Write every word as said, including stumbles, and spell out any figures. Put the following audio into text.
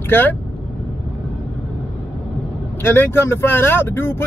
Okay? And then come to find out, the dude put